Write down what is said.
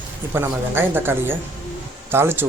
இப்போ நம்ம வெங்காயம் தக்காளியை தாளித்து.